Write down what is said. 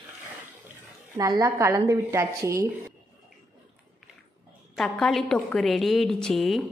நல்லா கலந்து விட்டாச்சு. தக்காளி தொக்கு ரெடி ஆயிடுச்சு.